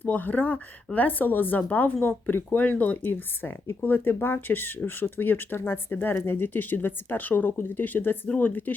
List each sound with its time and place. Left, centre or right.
0.0 s a woman's voice: left